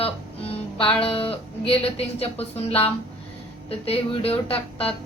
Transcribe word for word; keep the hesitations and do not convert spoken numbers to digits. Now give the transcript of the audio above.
अं, बाळ गेलं त्यांच्यापासून लांब तर ते व्हिडिओ टाकतात.